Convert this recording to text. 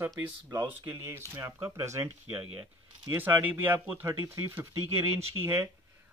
Piece blouse के लिए इसमें आपका प्रेजेंट किया गया है। ये साड़ी भी आपको 3350 के रेंज की है।